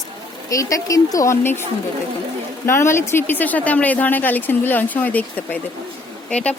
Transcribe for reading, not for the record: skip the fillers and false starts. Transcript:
এইটা কিন্তু অনেক সুন্দর। দেখুন, নর্মালি থ্রি পিসের সাথে আমরা এই ধরনের কালেকশনগুলো অনেক সময় দেখতে পাই। দেখুন, এটা।